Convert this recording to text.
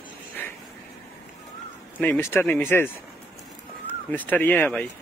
नहीं मिस्टर नहीं, Mrs, mister ये है भाई।